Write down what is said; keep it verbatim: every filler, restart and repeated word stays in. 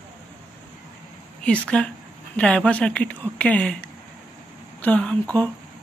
इसका driver circuit okay है, तो हमको।